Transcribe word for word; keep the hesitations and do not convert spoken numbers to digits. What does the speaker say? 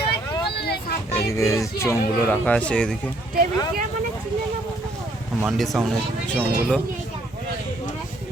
এদিকে চোঙগুলো রাখা আছে, এদিকে মান্ডি সাউন্ডের চোঙগুলো।